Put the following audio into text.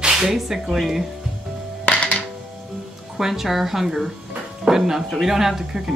Basically, quench our hunger good enough that we don't have to cook